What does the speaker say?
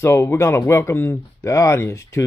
So we're going to welcome the audience to